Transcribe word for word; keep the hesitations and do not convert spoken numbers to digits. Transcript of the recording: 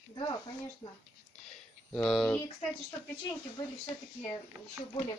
Да, конечно. А... И, кстати, чтобы печеньки были все-таки еще более